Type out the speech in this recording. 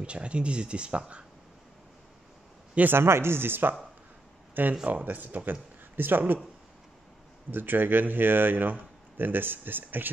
Me check. I think this is Despark. Yes, I'm right. This is Despark. And oh, that's the token. Despark, look. The dragon here, you know. Then there's actually